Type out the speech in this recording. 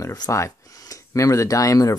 5. Remember, the diameter